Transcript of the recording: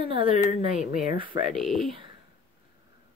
Another Nightmare Freddy.